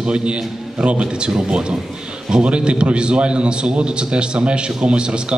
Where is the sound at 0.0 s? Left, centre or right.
Right.